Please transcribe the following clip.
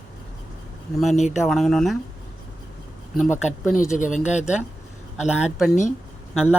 இந்த மாதிரி நீட்டாக வணங்கினோன்னே நம்ம கட் பண்ணி வச்சுருக்க வெங்காயத்தை அதில் ஆட் பண்ணி நல்லா.